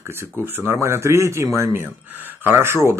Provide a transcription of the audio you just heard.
Косяков, все нормально. Третий момент. Хорошо.